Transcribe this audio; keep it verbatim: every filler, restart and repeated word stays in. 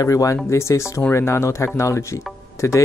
Everyone, this is Tongrun Nanotechnology. Today